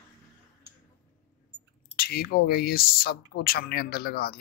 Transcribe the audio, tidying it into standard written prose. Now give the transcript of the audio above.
ठीक हो गया, ये सब कुछ हमने अंदर लगा दिया।